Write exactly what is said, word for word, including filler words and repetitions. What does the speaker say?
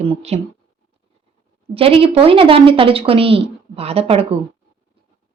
ముఖ్యం. జరిగిపోయిన దాన్ని తలుచుకొని బాధపడకు.